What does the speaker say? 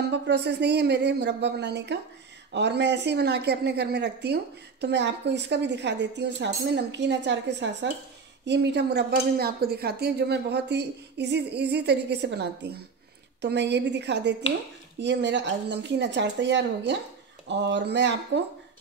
लंबा प्रोसेस नहीं है मेरे मुरब्बा बनाने का, और मैं ऐसे ही बना के अपने घर में रखती हूँ। तो मैं आपको इसका भी दिखा देती हूँ साथ में, नमकीन अचार के साथ साथ ये मीठा मुरब्बा भी मैं आपको दिखाती हूँ, जो मैं बहुत ही इजी तरीके से बनाती हूँ। तो मैं ये भी दिखा देती हूँ। ये मेरा नमकीन अचार तैयार हो गया और मैं आपको